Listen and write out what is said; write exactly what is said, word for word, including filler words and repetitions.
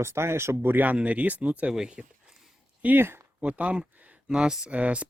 Ростає, щоб бур'ян не ріс, ну це вихід. І отам у нас е, з